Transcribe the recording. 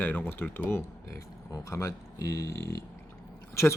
이런 것들도 네, 이 최소.